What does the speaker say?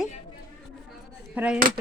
Fry.